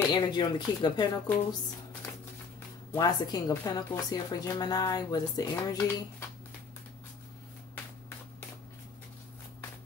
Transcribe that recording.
Energy on the King of Pentacles. Why is the King of Pentacles here for Gemini? What is the energy?